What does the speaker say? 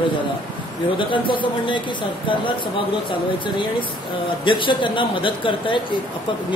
झाला. विरोधकांचं असं म्हणणं आहे की सरकारला सभागृह चालवायचं नाही आणि अध्यक्ष त्यांना मदत करतायत.